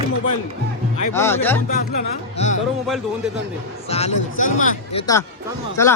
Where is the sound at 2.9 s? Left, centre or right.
Centre.